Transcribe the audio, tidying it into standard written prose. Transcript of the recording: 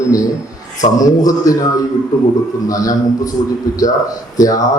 സമൂഹത്തിനായി വിട്ടുകൊടുക്കുന്ന, ഞാൻ മുമ്പ് സൂചിപ്പിച്ച.